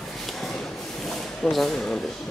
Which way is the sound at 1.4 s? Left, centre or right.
Centre.